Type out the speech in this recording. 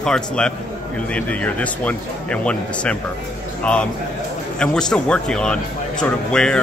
Cards left in the end of the year, this one and one in December. And we're still working on sort of where.